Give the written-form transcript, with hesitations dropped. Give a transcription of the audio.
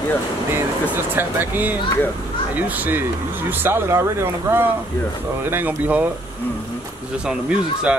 Yeah. Then just tap back in. Yeah. And you shit, you solid already on the ground. Yeah. So it ain't gonna be hard. Mm-hmm. It's just on the music side.